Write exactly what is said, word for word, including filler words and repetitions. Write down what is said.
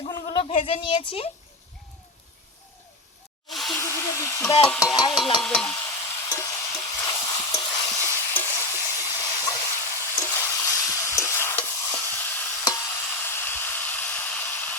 বেগুনগুলো ভেজে নিয়েছি, ব্যাস আর লাগবে না।